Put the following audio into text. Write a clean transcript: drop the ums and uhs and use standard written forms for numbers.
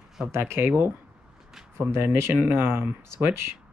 of that cable from the ignition switch.